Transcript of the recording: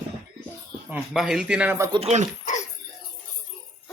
ಹ್ಞೂ ಬಾ, ಇಲ್ಲಿ ತಿನ್ನೋಣ ಬಾ ಕೂತ್ಕೊಂಡು.